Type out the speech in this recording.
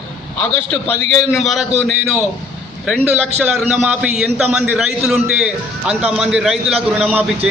August 15 వరకు నేను 2 లక్షల రుణమాఫీ ఎంతమంది రైతులుంటే అంతమంది రైతులకు రుణమాఫీ.